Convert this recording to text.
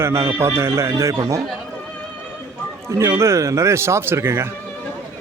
நாங்கள் பார்த்தோம், எல்லாம் என்ஜாய் பண்ணோம். இங்கே வந்து நிறைய ஷாப்ஸ் இருக்குங்க.